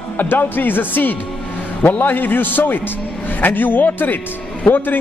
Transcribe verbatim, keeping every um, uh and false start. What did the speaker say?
Adultery is a seed. Wallahi, if you sow it and you water it, watering.